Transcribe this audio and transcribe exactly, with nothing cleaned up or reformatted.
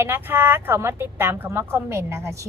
นะคะ เขามาติดตามเขามาคอมเมนต์นะคะ